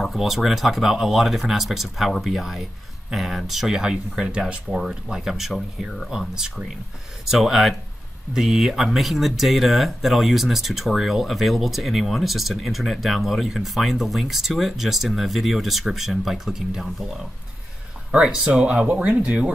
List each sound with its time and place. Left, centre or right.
0.0 s speech: centre
18.1 s speech: centre